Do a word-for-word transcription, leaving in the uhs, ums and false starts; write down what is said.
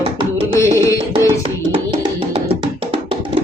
দূর বিদেশি।